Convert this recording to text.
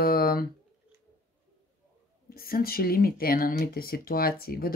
Sunt și limite în anumite situații. Văd.